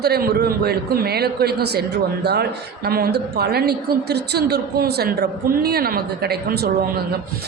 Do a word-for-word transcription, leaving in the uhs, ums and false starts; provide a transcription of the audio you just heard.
முருகன் கோயிலுக்கும் மேலே கோயிலுக்கும் சென்று வந்தால் நம்ம வந்து பழனிக்கும் திருச்செந்தூருக்கும் சென்ற புண்ணியம் நமக்கு கிடைக்கும்னு சொல்லுவாங்கங்க.